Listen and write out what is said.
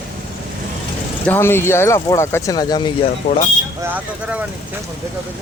જામી ગયા એલા પોળા, કચ્છના જામી ગયા પોળા. હવે આ તો કરાવવાની જ છે, પણ ભેગા ભેગા.